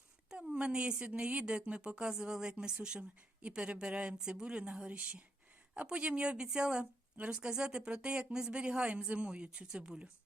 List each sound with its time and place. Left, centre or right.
0.3 s a woman's voice: centre